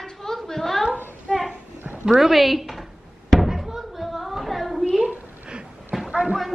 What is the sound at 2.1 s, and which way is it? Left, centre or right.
Speech, centre.